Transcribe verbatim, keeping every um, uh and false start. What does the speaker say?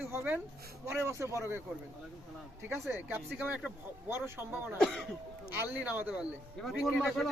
হবেন, পরের বছর বড় করে করবেন, ঠিক আছে? ক্যাপসিকামের একটা ভ- বড় সম্ভাবনা আছে আর্লি নামাতে পারলে। বিক্রি।